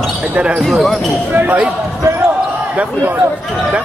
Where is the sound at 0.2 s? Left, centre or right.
Right.